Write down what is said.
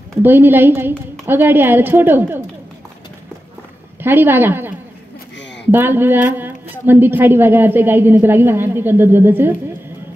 बहिनीलाई अगाडि आएर छोटो ठाडी बागा, बाल विवाह सम्बन्धी ठाडी बागा चाहिँ गाइदिनुको लागि म हार्दिक अनुरोध गर्दछु।